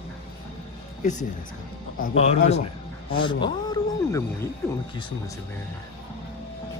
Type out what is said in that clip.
S じゃないですか。あ、 R ですね。 R1。 R1 でもいいような気するんですよね。